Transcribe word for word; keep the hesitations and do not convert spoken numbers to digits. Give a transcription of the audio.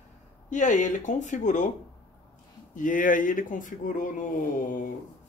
E aí ele configurou, e aí ele configurou no,